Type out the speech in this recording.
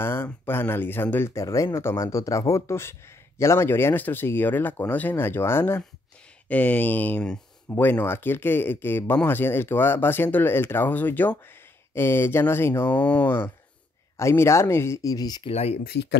Pues analizando el terreno, tomando otras fotos. Ya la mayoría de nuestros seguidores la conocen, a Joana. Bueno, aquí el que vamos haciendo, el que va haciendo el trabajo soy yo. Ya no hace sino ahí mirarme y fiscalizar.